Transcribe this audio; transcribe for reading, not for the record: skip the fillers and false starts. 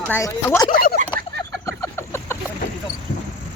नाही.